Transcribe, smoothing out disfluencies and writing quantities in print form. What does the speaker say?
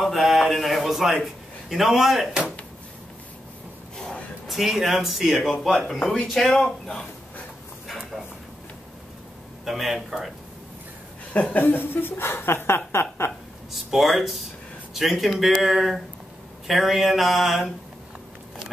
That, and I was like, you know what? TMC. I go, what, the movie channel? No. The man card. Sports, drinking beer, carrying on. The